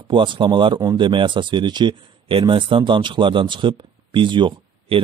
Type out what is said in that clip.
Bu açıqlamalar onu deməyə əsas verir ki, Ermənistan danışıqlardan çıxıb, biz yox.